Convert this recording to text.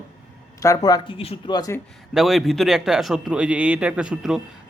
তারপর আর কি কি সূত্র আছে দেখো, এর ভিতরে একটা সূত্র, এই যে এটা একটা সূত্র।